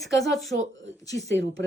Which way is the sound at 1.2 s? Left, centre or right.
Right.